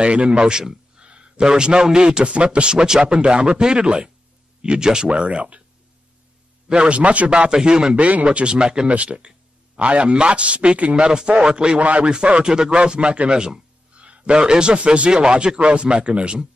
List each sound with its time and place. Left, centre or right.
0.0 s a man's voice: right
1.0 s a sound: right
1.4 s a man's voice: centre
6.7 s a man's voice: right
7.9 s a man's voice: right
8.3 s a man's voice: right
11.8 s a man's voice: right
12.1 s a man's voice: right